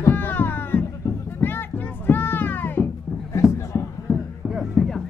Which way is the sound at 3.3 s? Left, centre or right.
Left.